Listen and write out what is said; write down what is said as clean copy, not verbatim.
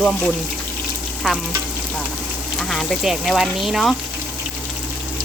ร่วมบุญ ทำ อาหารไปแจกในวันนี้เนาะ